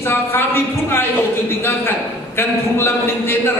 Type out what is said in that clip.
Kha miphun aiawhtu dingah khan kan phunglam ning tein.